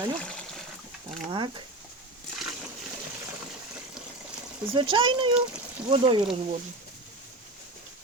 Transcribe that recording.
Так. Звичайною водою розводжу.